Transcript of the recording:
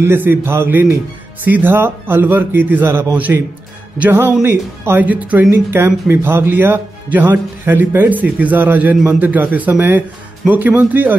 से भाग लेने सीधा अलवर के तिजारा पहुंचे, जहां उन्हें आयोजित ट्रेनिंग कैंप में भाग लिया। जहां हेलीपैड से तिजारा जैन मंदिर जाते समय मुख्यमंत्री।